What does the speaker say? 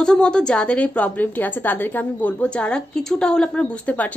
প্রথমত যাদের এই প্রবলেমটি আছে তাদেরকে আমি বলবো, যারা কিছুটা হলে আপনারা বুঝতে পারছেন।